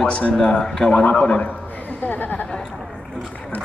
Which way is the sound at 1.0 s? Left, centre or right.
Left.